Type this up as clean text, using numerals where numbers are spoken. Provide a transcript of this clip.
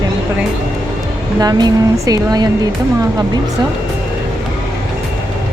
Siyempre, ang daming sale ngayon dito, mga kabibs, oh.